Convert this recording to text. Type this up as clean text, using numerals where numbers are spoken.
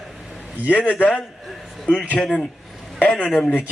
Yeniden ülkenin en önemli